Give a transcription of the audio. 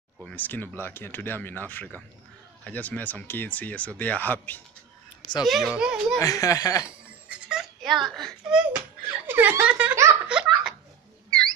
For Skinny Black, and today I'm in Africa. I just met some kids here, so they are happy. What's up, yo? Yeah.